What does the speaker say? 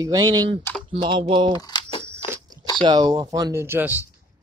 Raining tomorrow, so I want to just.